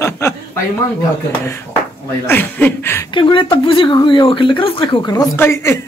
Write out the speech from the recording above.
طيمانكا. واكل رزقه. والله الا. كنقول لي طبوزي، كنقول لي واكل لك رزقك واكل رزقي.